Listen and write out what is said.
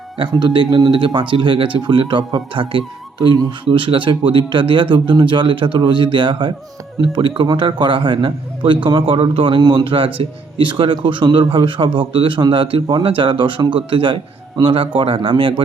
এখন তো দেখলেন ওদিকে পাঁচিল হয়ে গেছে, ফুলের টপ ফপ থাকে। তো ওই তুলসী গাছের প্রদীপটা দেওয়া, ধূপধুনো জল, এটা তো রোজই দেওয়া হয়, কিন্তু পরিক্রমাটা আর করা হয় না। পরিক্রমা করার তো অনেক মন্ত্র আছে। ইস্কনে খুব সুন্দরভাবে সব ভক্তদের সন্ধ্যা আরতির পর না যারা দর্শন করতে যায় ওনারা করান। আমি একবার।